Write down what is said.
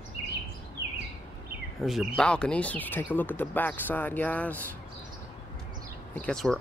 There's your balconies. Let's take a look at the backside, guys. I think that's where